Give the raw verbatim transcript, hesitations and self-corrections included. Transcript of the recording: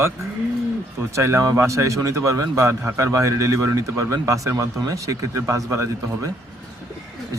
তো চাইলে আমার বাসায় এসেও নিতে পারবেন বা ঢাকার বাইরে ডেলিভারি নিতে পারবেন বাসের মাধ্যমে, সেক্ষেত্রে বাস ভাড়া দিতে হবে।